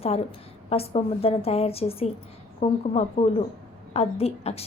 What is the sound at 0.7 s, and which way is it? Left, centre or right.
A woman's voice, left.